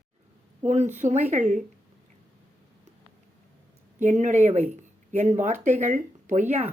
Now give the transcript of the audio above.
உன் சுமைகள் என்னுடையவை, என் வார்த்தைகள் பொய்யா?